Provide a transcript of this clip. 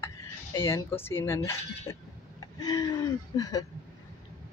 Ayan, kusina na.